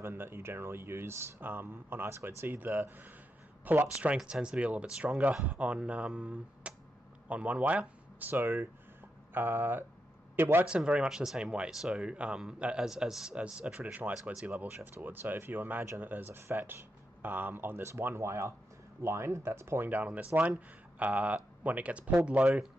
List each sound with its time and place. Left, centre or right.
0.0 s speech: right
2.2 s speech: right
4.2 s speech: centre
8.3 s a man's voice: right
10.8 s speech: centre; by 16.3 s right
16.3 s speech: right
19.9 s speech: right